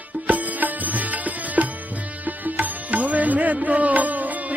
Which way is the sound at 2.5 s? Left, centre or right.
Right.